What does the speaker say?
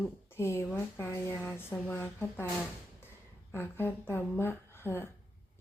Devakāyā samāgatā, āgatamha